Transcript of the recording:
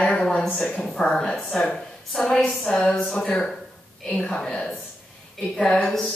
Are the ones that confirm it. So somebody says what their income is. It goes